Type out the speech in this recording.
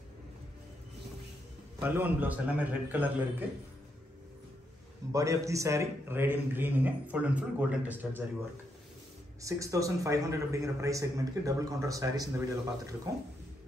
பல்லு and blouse எல்லாமே red கலரில் இருக்குது. Body of the saree radium க்ரீனுங்க. Full and full golden tested zari work. 6500 அப்படிங்கிற ப்ரைஸ் செக்மெண்ட்டுக்கு டபுள் கான்ட்ராஸ்ட் சாரீஸ் இந்த வீடியோவில் பார்த்துட்டு இருக்கோம்.